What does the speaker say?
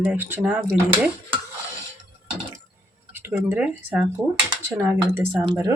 ಎಷ್ಟು ಚೆನ್ನಾಗಿ ಬೆಂದಿದೆ. ಇಷ್ಟು ಬೆಂದರೆ ಸಾಕು, ಚೆನ್ನಾಗಿರುತ್ತೆ ಸಾಂಬಾರು.